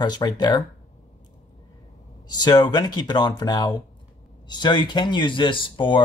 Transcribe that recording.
Press right there. So I'm going to keep it on for now. So you can use this for